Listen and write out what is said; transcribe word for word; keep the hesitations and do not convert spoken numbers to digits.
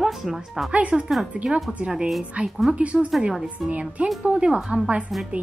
はしました。はい、そしたら次はこちらです。はい、この化粧下地はですね、あの店頭では販売されてい